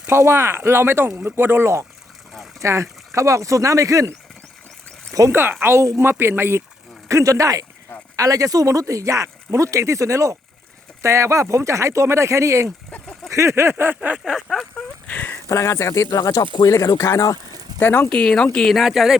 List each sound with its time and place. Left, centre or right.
0.1 s speech: right
5.3 s a sound: right
7.1 s speech: right
13.3 s a sound: right
14.3 s speech: centre
15.0 s a sound: left
15.4 s speech: left
16.1 s speech: left
17.7 s speech: left
18.1 s speech: centre
18.7 s a man's voice: centre